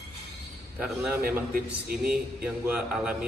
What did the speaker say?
Karena memang tips ini yang gue alami.